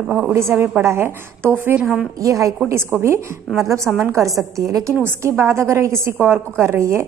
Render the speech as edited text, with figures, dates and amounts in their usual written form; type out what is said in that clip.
उड़ीसा में पड़ा है, तो फिर हम ये हाई कोर्ट इसको भी मतलब समन कर सकती है। लेकिन उसके बाद अगर ये किसी को और को कर रही है।